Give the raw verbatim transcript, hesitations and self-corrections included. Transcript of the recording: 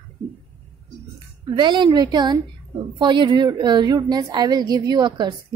Well, in return for your rudeness I will give you a curse.